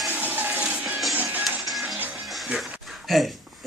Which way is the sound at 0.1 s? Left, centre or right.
Right.